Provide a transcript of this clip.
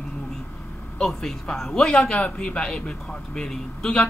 Movie of Phase 5. What y'all got to pay about Ant-Man Quantumania? Do y'all